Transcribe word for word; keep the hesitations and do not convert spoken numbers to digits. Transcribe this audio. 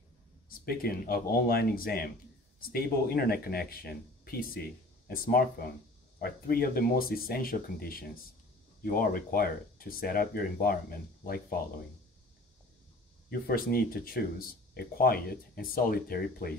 Speaking of online exam, stable internet connection, P C, and smartphone are three of the most essential conditions. You are required to set up your environment like following. You first need to choose a quiet and solitary place.